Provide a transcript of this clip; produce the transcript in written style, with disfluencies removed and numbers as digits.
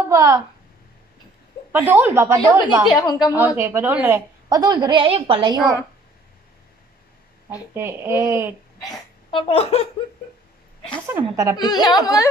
Ba? Paduol ba? Paduol ba? Ayaw akong kamot. Okay, paduol re. Paduol dire, ayaw palayo. 38. Ako. Asa naman tarapit? Na, mga.